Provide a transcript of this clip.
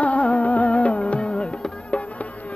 (no speech)